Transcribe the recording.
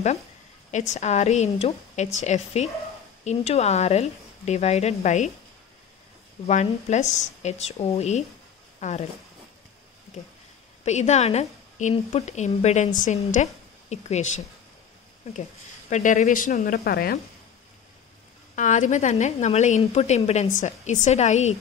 HRE into HFE into RL divided by 1 plus HOE RL. Okay, അപ്പോൾ ഇതാണ് input ഇമ്പിഡൻസിന്റെ equation. Okay, അപ്പോൾ derivation ഒന്നുകൂടെ പറയാം. ആദ്യമേ തന്നെ നമ്മൾ input impedance ZI.